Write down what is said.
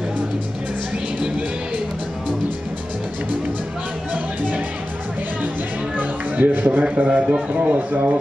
200 metara do prolaza.